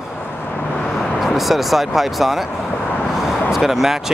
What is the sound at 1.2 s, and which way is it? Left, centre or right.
Speech, centre.